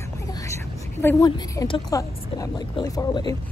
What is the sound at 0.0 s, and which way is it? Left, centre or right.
A woman's voice, centre.